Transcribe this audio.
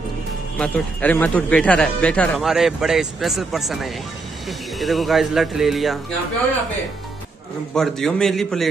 मत उठ, अरे मत उठ, बैठा रह, बैठा रह। हमारे बड़े स्पेशल पर्सन है ये। देखो गाइस लठ ले लिया, यहाँ पे आओ, यहाँ पे भर दियो मेरे लिए प्लेट।